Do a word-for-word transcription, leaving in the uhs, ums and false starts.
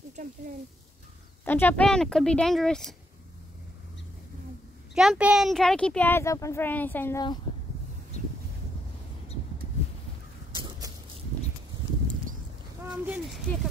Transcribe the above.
I'm jumping in. Don't jump in, it could be dangerous. Jump in, try to keep your eyes open for anything though. Oh, I'm getting a stick.